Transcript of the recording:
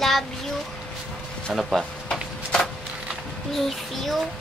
Love you. Ano pa? Miss you.